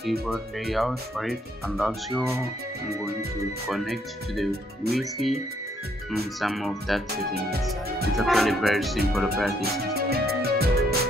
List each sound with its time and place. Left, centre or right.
0.3 s speech: centre
3.6 s speech: centre
8.2 s speech: centre
9.6 s music: right